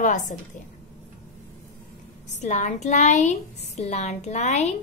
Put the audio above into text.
کروا سکدے ہاں۔ Slant line, slant line.